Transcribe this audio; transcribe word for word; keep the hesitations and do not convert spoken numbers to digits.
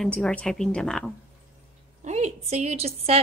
And do our typing demo. All right, so you just set